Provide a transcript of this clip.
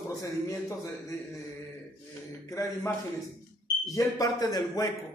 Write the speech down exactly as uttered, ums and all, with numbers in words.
Procedimientos de, de, de, de crear imágenes. Y él parte del hueco.